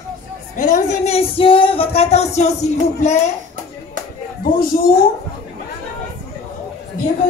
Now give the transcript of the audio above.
Mesdames et messieurs, votre attention, s'il vous plaît. Bonjour. Bienvenue.